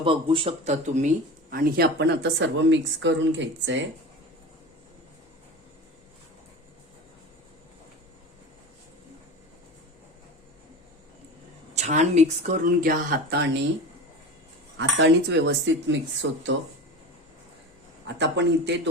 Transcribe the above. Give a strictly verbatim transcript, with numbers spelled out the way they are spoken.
बघू शकता तुम्ही. आणि हे आपण आता सर्व मिक्स करून घ्यायचंय. छान मिक्स करून घ्या हाताने, हातानेच व्यवस्थित मिक्स होतं. आता आपण इथे.